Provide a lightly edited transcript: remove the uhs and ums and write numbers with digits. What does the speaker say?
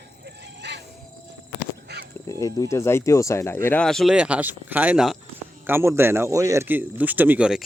এই দুইটা যাইতেও চায় না। এরা আসলে হাঁস খায় না, কামড় দেয় না, ওই আর কি দুষ্টামি করে।